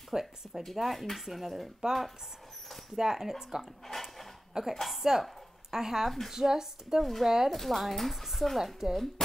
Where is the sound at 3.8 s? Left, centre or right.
Centre.